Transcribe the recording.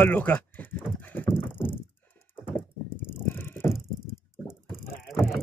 Loka.